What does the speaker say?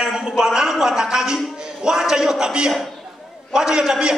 Bwana wangu atakagi. Wacha hiyo tabia. Wacha hiyo tabia.